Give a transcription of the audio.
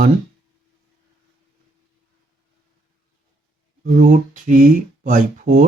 √3/4।